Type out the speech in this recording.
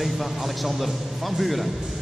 7 Alexander van Buren.